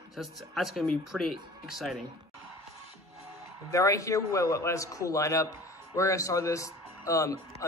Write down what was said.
So that's going to be pretty exciting. Right here with this cool lineup. We're going to start this.